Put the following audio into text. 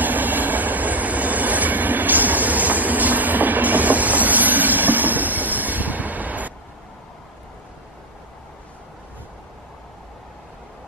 (no speech)